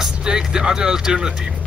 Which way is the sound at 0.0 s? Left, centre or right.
Centre.